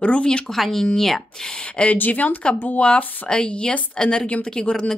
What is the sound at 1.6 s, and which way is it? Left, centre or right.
Speech, left.